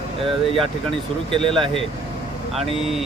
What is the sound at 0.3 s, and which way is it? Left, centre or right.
Speech, right.